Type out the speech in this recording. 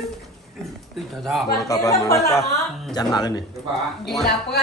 ကပၤမၤကွၢ်, ကနၤလၢန့ၣ်.